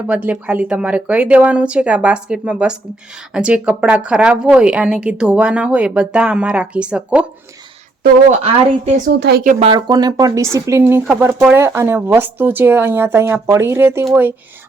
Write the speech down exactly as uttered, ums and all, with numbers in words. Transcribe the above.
બદલે ખાલી તમારે કહી દેવાનું છે કે આ બાસ્કેટમાં બસ જે કપડાં ખરાબ હોય અને કે ધોવાના હોય એ બધા આમાં રાખી શકો. તો આ રીતે શું થાય કે બાળકોને પણ ડિસિપ્લિનની ખબર પડે અને વસ્તુ જે અહીંયા ત્યાં પડી રહેતી હોય.